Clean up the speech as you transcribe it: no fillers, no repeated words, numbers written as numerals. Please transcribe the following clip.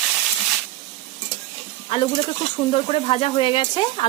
আলুগুলোকে খুব সুন্দর করে ভাজা হয়ে গেছে।